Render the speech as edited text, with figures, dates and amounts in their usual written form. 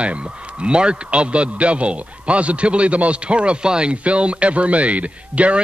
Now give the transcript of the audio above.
Mark of the Devil. Positively the most horrifying film ever made.